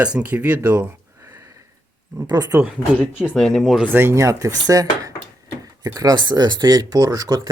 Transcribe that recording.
Коротесеньке відео. Ну, просто дуже тісно, я не можу зайняти все. Якраз стоять поруч.